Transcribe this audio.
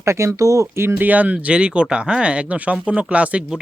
কিন্তু ইন্ডিয়ান জেরিকোটা, হ্যাঁ, একদম সম্পূর্ণ ক্লাসিক।